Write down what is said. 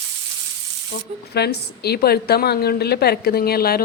അപ്പോൾ ഫ്രണ്ട്സ്, ഈ പഴുത്ത മാങ്ങ കൊണ്ടുള്ള പെരക്ക് നിങ്ങൾ എല്ലാവരും.